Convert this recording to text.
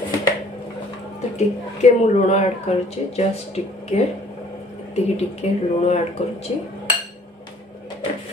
ତ ଟିକେ ମୁଁ ଲୁଣ ଆଡ଼୍ କରୁଛି, ଜଷ୍ଟ ଟିକେ, ଏତିକି ଟିକେ ଲୁଣ ଆଡ଼୍ କରୁଛି।